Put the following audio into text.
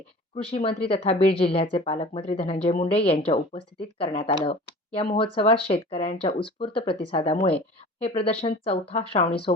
कृषी मंत्री तथा बीड जिल्ह्याचे पालकमंत्री धनंजय मुंडे यांच्या उपस्थितीत करण्यात आलं. या महोत्सवात शेतकऱ्यांच्या उत्स्फूर्त प्रतिसादामुळे हे प्रदर्शन चौथा श्रावणी.